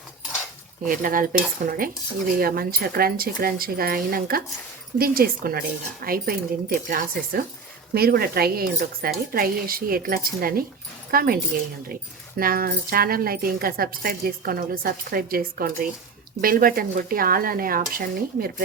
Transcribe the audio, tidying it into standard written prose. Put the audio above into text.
ఇట్లా కలిపేసుకున్నాడే. ఇవి ఇక మంచిగా క్రంచీ క్రంచీగా అయినాక దించేసుకున్నాడే. ఇక అయిపోయింది, ఇంతే ప్రాసెస్. మీరు కూడా ట్రై చేయండి ఒకసారి. ట్రై చేసి ఎట్లా వచ్చిందని కామెంట్ చేయండి. నా ఛానల్ని అయితే ఇంకా సబ్స్క్రైబ్ చేసుకోని వాళ్ళు సబ్స్క్రైబ్ చేసుకోండి. బెల్ బటన్ కొట్టి ఆల్ అనే ఆప్షన్ని మీరు.